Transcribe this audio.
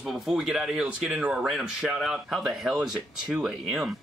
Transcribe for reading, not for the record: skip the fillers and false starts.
But before we get out of here, let's get into our random shout out. How the hell is it 2 a.m.?